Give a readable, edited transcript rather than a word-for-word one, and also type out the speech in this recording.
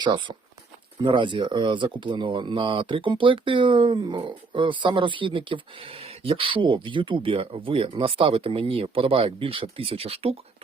Часу. Наразі закуплено на три комплекти саме розхідників. Якщо в Ютубі ви наставите мені вподобайок більше 1000 штук,